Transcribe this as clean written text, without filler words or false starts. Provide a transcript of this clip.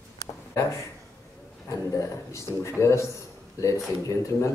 And distinguished guests, ladies and gentlemen.